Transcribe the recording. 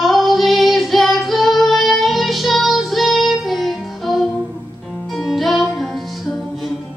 All these declarations leave me cold, and I'm not so.